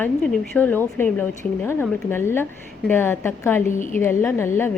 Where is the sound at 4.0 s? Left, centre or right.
Centre.